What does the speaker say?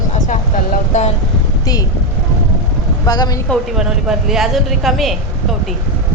अशा हाताला लावतात ती. बघा, मी कवटी बनवली, भरली, अजून रिकामी आहे कवटी.